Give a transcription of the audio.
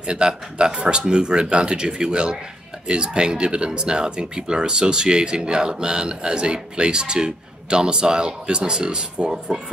That first mover advantage, if you will, is paying dividends now. I think people are associating the Isle of Man as a place to domicile businesses for